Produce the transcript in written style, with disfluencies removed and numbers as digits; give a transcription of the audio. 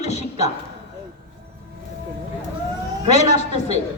শিক্ষা। ট্রেন আসতেছে।